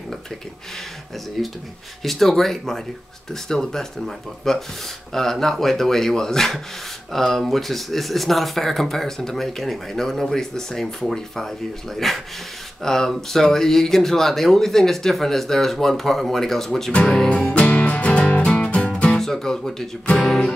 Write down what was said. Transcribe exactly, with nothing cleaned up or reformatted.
The picking as it used to be. He's still great, mind you. Still the best in my book, but uh, not the way he was, um, which is it's, it's not a fair comparison to make anyway. No, nobody's the same forty-five years later. Um, so you get into a lot. The only thing that's different is there's one part when he goes, "What'd you bring?" So it goes, "What did you bring?"